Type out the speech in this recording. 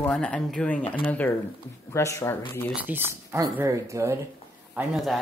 I'm doing another restaurant reviews. These aren't very good. I know that.